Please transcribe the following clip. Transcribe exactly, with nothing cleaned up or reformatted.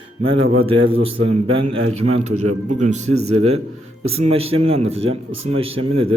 Merhaba değerli dostlarım, ben Ercüment Hoca. Bugün sizlere ısınma işlemini anlatacağım. Isınma işlemi nedir?